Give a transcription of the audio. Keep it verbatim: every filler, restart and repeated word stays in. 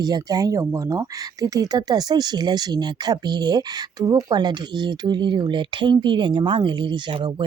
ရက်ကန်းရုံပေါ့နော်တီတီတက်တက်စိတ်ရှည်လက်ရှည်နဲ့ခတ်ပြီးတယ်သူတို့ quality အရည်အသွေးလေးတွေကိုလည်းထိန်းပြီးတဲ့ညီမငယ်လေးတွေရှာပဲဝယ်။